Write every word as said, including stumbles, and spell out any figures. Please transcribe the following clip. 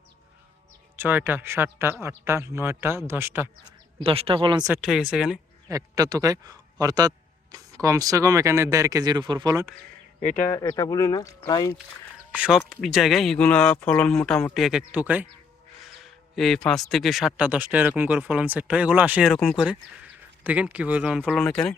ছয়টা, সাতটা, আটটা, নয়টা, দশটা, দশটা ফলন সেট হয়ে গেছে এখানে একটা তোকায়। অর্থাৎ কমসে কম এখানে দেড় কেজির উপর ফলন। এটা এটা বলি না, প্রায় সব জায়গায় এগুলো ফলন মোটামুটি এক এক তোকায় এই পাঁচ থেকে সাতটা দশটা এরকম করে ফলন সেট হয়। এগুলো আসে এরকম করে। দেখেন কী পরিমাণ ফলন এখানে।